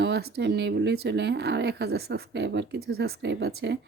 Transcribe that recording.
Watch time নেই বলেই চলে। আর 1000 সাবস্ক্রাইবার, কিছু সাবস্ক্রাইব আছে।